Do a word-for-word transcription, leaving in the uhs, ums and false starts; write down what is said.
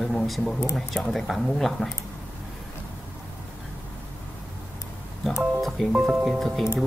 Symbol Book này, chọn tài khoản muốn lọc này. Đó, thực hiện thực hiện, thực hiện cái.